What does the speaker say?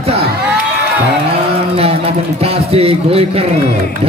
Pelan namun pasti quicker.